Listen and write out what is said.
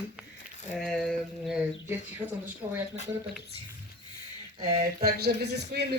Dzieci chodzą do szkoły jak na korepetycje. Także wyzyskujemy.